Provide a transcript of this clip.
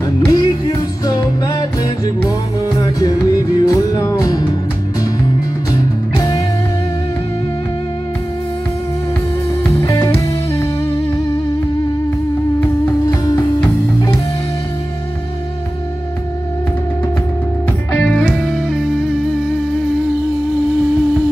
I need you so bad, magic woman, I can't leave you alone.